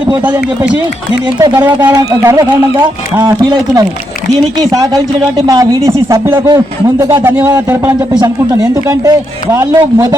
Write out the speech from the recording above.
పోతుంది అని చెప్పేసి నేను ఎంతో గర్వకారణంగా ఫీల్ అవుతున్నాను. దీనికి సహకరించినటువంటి మా వీడీసీ సభ్యులకు ముందుగా ధన్యవాదాలు తెలపాలని చెప్పేసి అనుకుంటున్నాను. ఎందుకంటే వాళ్ళు